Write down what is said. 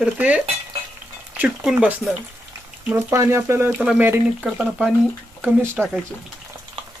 तर ते चिटकून बसणार. म्हणून पाणी आपल्याला त्याला मॅरिनेट करताना पाणी कमीच टाकायचं.